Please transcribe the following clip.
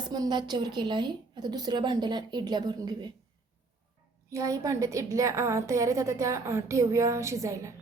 मंद आचेवर केला आहे. आता दुसऱ्या भांड्याला इडल्या भरून घेऊया. याही भांड्यात इडल्या तयार आहेत. आता त्या ठेवूया शिजायला.